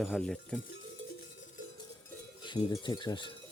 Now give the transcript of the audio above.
Hallettim. Şimdi tekrar.